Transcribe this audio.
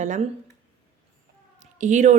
Erode.